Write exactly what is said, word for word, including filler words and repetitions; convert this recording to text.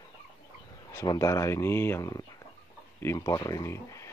Sementara ini yang impor ini.